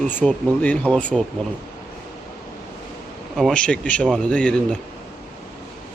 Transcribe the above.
Soğutmalı değil, hava soğutmalı. Ama şekli şemali de yerinde.